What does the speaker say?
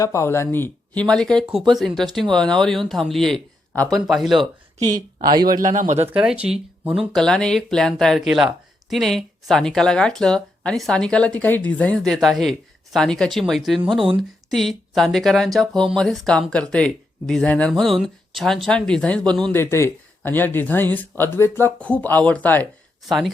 पावलांनी ही मालिका एक खूपच इंटरेस्टिंग वळणावर येऊन थांबली आहे. आपण पाहिलं की आई वडिलांना मदत करायची म्हणून कलाने एक प्लॅन तयार केला. तिने सानिकाला गाठलं आणि सानिकाला ती काही डिझाईन्स देत आहे. सानिकाची मैत्रीण म्हणून ती चांदेकरांच्या फर्ममध्येच काम करते. डिझायनर म्हणून छान छान डिझाईन्स बनवून देते आणि या डिझाईन्स अद्वैतला खूप आवडताय. सानिका.